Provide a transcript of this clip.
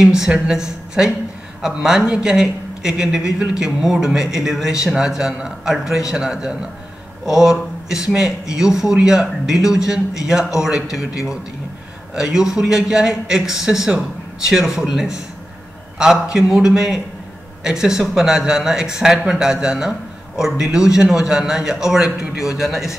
Sadness, सही। अब मानिए क्या है, एक इंडिविजुअल के मूड में एलिवेशन आ जाना, अल्ट्रेशन आ जाना, और इसमें यूफोरिया, डिल्यूजन या ओवर एक्टिविटी होती है। यूफोरिया क्या है? एक्सेसिव चेयरफुलनेस, आपके मूड में एक्सेसिव पन आ जाना, एक्साइटमेंट आ जाना, और डिल्यूजन हो जाना या ओवर एक्टिविटी हो जाना, इसे।